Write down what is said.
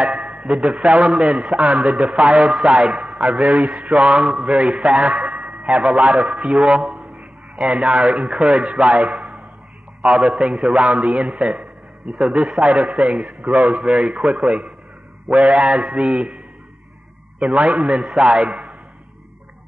The developments on the defiled side are very strong, very fast, have a lot of fuel, and are encouraged by all the things around the infant. And so this side of things grows very quickly. Whereas the enlightenment side